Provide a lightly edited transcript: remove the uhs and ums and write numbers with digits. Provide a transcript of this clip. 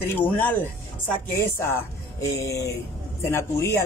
Tribunal saque esa senaturía.